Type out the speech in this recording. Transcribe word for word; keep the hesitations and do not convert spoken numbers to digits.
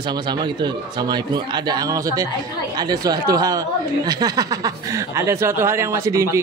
Sama-sama gitu sama Ibnu ada maksudnya ada suatu hal ada suatu hal yang masih diimpikan.